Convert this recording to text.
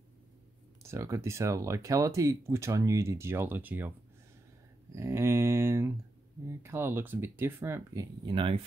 So I've got this other locality, which I knew the geology of. And the colour looks a bit different. You know, if